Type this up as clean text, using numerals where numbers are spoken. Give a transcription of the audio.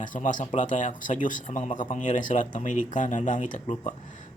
Sumasampalataya ako sa Diyos, Amang makapangyarihan sa lahat na may likha ng langit at lupa.